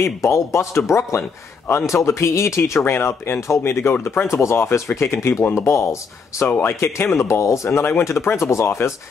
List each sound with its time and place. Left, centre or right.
0.0 s speech: left
4.3 s speech: left